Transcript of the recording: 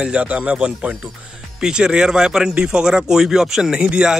मिल जाता है हमें 1.2। पीछे rear wiper and defogger का कोई भी ऑप्शन नहीं दिया